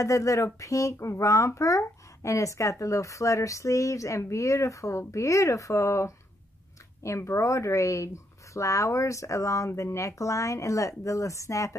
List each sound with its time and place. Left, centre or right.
0.0 s speech: left
7.2 s speech: left